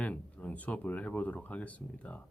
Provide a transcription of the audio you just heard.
그런 수업을 해보도록 하겠습니다.